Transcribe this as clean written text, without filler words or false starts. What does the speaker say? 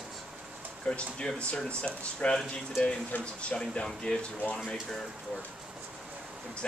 Coach, did you have a certain strategy today in terms of shutting down Gibbs or Wanamaker, or?